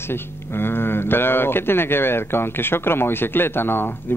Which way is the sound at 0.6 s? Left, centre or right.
Left.